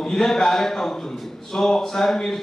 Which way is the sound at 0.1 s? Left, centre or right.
Centre.